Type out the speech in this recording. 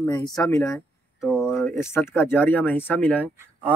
में हिस्सा मिलाएं, तो इस सदका जारिया में हिस्सा मिलाएं।